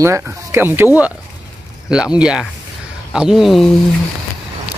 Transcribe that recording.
Cái ông chú á, là ông già, ông.